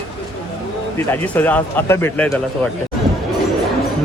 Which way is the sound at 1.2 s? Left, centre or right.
Centre.